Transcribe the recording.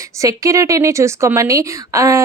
సెక్యూరిటీని చూసుకోమని.